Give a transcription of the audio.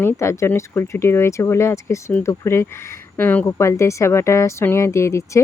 তার জন্য স্কুল ছুটি রয়েছে বলে আজকে দুপুরে গোপালদের সেবাটা সোনিয়া দিয়ে দিচ্ছে।